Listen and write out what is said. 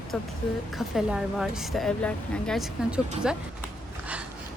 Tatlı kafeler var, işte evler falan. Gerçekten çok güzel.